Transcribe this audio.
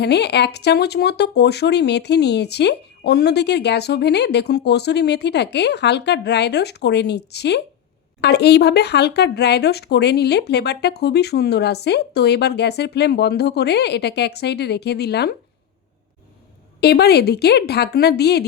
এখানে 1 চামচ মতো কসুরি মেথি নিয়েছি। অন্যদিকের গ্যাস ওভেনে দেখুন কসুরি মেথিটাকে হালকা ড্রাই রোস্ট করে নিচ্ছি। আর এইভাবে হালকা ড্রাই রোস্ট করে নিলে ফ্লেভারটা খুবই সুন্দর আসে। তো এবার গ্যাসের ফ্লেম বন্ধ করে এটাকে এক সাইডে রেখে দিলাম। এবার এদিকে ঢাকনা দিয়ে।